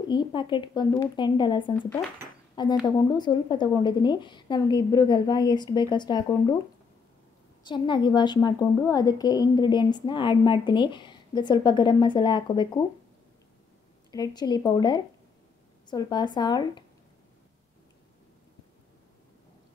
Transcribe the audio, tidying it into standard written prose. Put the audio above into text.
ಈ ಪ್ಯಾಕೆಟ್ ಬಂದು $10 ಅನಿಸುತ್ತೆ. ಅದನ್ನ ತೊಗೊಂಡು ಸ್ವಲ್ಪ ತೊಗೊಂಡಿದ್ದೀನಿ, ನಮಗೆ ಇಬ್ರಿಗಲ್ವಾ ಎಷ್ಟು ಬೇಕಷ್ಟು ಹಾಕ್ಕೊಂಡು ಚೆನ್ನಾಗಿ ವಾಶ್ ಮಾಡಿಕೊಂಡು ಅದಕ್ಕೆ ಇಂಗ್ರೀಡಿಯೆಂಟ್ಸ್ನ ಆ್ಯಡ್ ಮಾಡ್ತೀನಿ. ಸ್ವಲ್ಪ ಗರಂ ಮಸಾಲೆ ಹಾಕೋಬೇಕು, red chilli powder, ಸ್ವಲ್ಪ ಸಾಲ್ಟ್.